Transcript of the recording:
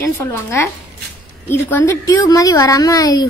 சொல்லுவாங்க. இதுக்கு வந்து டியூப் மாதிரி வராமல்.